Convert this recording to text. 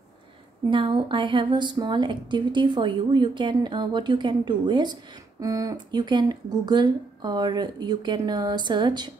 Now I have a small activity for you. You can what you can do is you can Google or you can search.